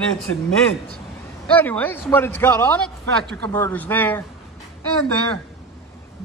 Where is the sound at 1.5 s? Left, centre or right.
Centre.